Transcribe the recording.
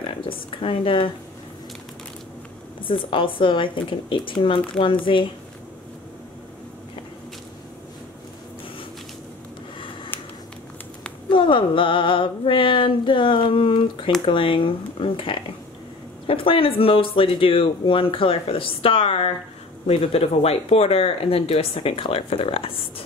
I'm just kind of, this is also, I think, an 18-month onesie. Okay. La la la, random crinkling. Okay. My plan is mostly to do one color for the star, leave a bit of a white border, and then do a second color for the rest.